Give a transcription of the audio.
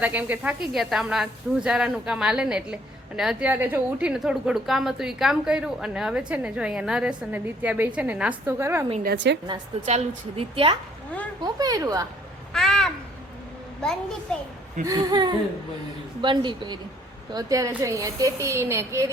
કેમ કે થાકી ગયા હતા, હમણાં ધુજારાનું કામ હાલે ને એટલે. અને અત્યારે જો ઉઠીને થોડું ઘણું કામ હતું એ કામ કર્યું. અને હવે છે ને જો અહીંયા નરેશ અને દિત્યા બે છે ને નાસ્તો કરવા માંડ્યા છે. નાસ્તો ચાલુ છે. દિત્યા, હું પહેર્યું આ? આ બંડી પહેરી. બંડી પહેરી. તો અત્યારે જો અહીંયા ટેટી ને કેરી.